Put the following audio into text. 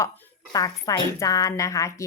ตักใส่จานนะคะกิน